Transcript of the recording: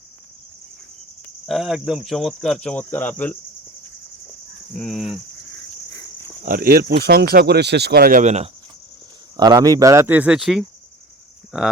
একদম চমৎকার চমৎকার আপেল। আর এর প্রশংসা করে শেষ করা যাবে না। আর আমি বেড়াতে এসেছি।